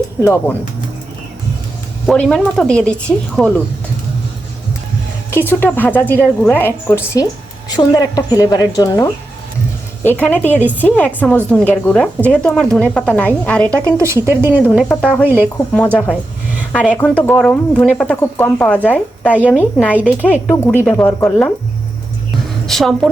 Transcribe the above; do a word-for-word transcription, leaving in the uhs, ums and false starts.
লবণ, পরিমাণ মতো দিয়ে দিচ্ছি হলুদ, কিছুটা ভাজা জিরার গুঁড়া অ্যাড করছি সুন্দর একটা ফ্লেভারের জন্য। এখানে দিয়ে দিচ্ছি এক চামচ ধনিয়ার গুঁড়া, যেহেতু আমার ধনে পাতা নাই, আর এটা কিন্তু শীতের দিনে ধনে পাতা হইলে খুব মজা হয়, আর এখন তো গরম, ধনে পাতা খুব কম পাওয়া যায়, তাই আমি নাই দেখে একটু গুঁড়ি ব্যবহার করলাম। সম্পূর্ণ।